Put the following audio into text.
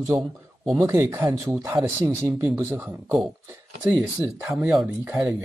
中，我们可以看出他的信心并不是很够，这也是他们要离开的原。